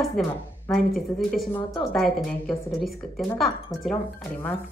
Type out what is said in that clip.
でも毎日続いてしまうとダイエットに影響するリスクっていうのがもちろんあります。